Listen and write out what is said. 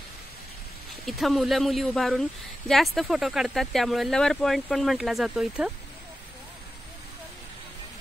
इथं मुलं मुली उभारून जास्त फोटो काढतात, त्यामुळे लवर पॉइंट पण म्हटला जातो इथं.